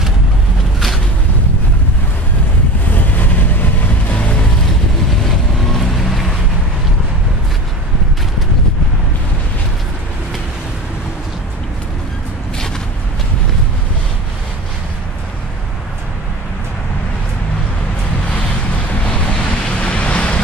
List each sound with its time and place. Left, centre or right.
2.9 s vehicle: left
4.1 s music: left
5.7 s boat: centre
19.0 s boat: left